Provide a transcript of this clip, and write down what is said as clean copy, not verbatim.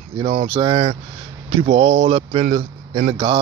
You know what I'm saying? People all up in the